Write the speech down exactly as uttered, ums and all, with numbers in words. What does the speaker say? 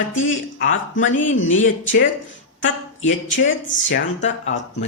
ఆత్మని నియచ్చేత్ తత్ యచ్చేత్ శాంత ఆత్మని.